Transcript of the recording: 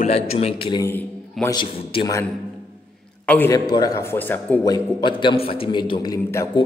La jumɛn kelen ye? Moi, je vous demande, aw yɛrɛ bɔra k'a fɔ sisan ko wayi, ko Haute Gamme Fatim ye dɔnkili min da ko.